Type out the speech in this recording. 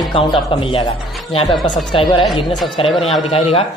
Count आपका मिल जाएगा। यहाँ पे आपका सब्सक्राइबर है, जितने सब्सक्राइबर यहाँ पे दिखाई देगा।